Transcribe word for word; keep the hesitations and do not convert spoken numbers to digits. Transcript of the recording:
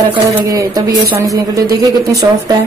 रखा था ताकि तभी ये आसानी से निकलते। देखिए कितनी सॉफ्ट है।